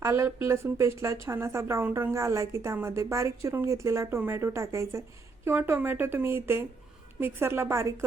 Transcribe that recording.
आलं लसूण पेस्टला छान असा ब्राऊन रंग आला की त्यामध्ये बारीक चिरून घेतलेला टोमॅटो टाकायचा आहे किंवा टोमॅटो तुम्ही इथे मिक्सरला बारीक.